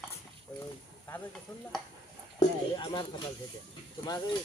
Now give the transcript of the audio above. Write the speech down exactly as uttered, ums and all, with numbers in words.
ওই ওই কারে গেছেন না? এই আমার কপাল থেকে তোমার ওই।